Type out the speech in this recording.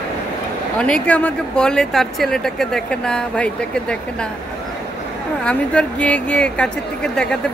অনেকে আমাকে বলে তার ছেলেটাকে দেখে না, ভাইটাকে দেখে না। আমি তো আর গিয়ে গিয়ে কাছের থেকে দেখাতে।